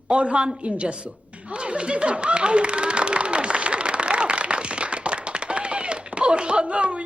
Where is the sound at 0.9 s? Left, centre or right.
Right.